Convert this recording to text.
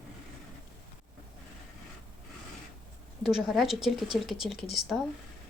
Дуже гаряче, тільки-тільки-тільки дістала.